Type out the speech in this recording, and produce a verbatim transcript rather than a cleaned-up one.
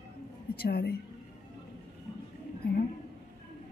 बेचारे, है ना।